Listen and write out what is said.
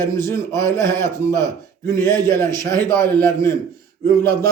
Ailə həyatında dünyaya gələn şəhid ailələrinin övladları.